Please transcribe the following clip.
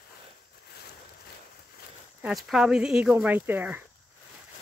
That's probably the eagle right there.